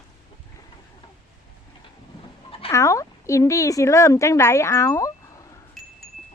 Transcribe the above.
เอาอินดี้สิเริ่มจังไดเอา